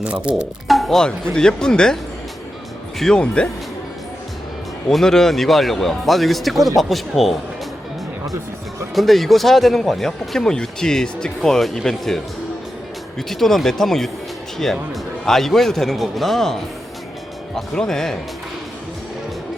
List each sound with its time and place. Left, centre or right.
0.0 s speech: centre
0.7 s speech: centre
3.0 s speech: centre
4.9 s speech: centre
9.0 s speech: centre